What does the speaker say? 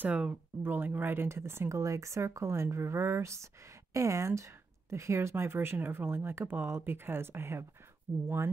So rolling right into the single leg circle and reverse. And here's my version of rolling like a ball because I have one.